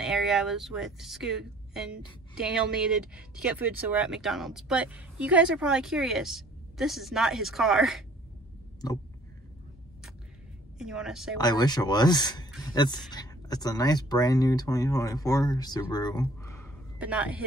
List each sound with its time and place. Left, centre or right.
0.0 s speech: centre
10.8 s speech: centre
11.3 s speech: centre
17.0 s speech: centre